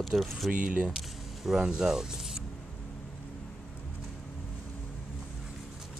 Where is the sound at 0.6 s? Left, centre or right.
Right.